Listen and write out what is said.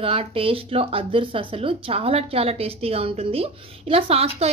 టేస్ట్లో అదుర్స్, అసలు చాలా చాలా టేస్టీగా ఉంటుంది. ఇలా సాస్తో.